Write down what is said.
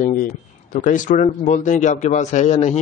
तो कई स्टूडेंट बोलते हैं कि आपके पास है या नहीं।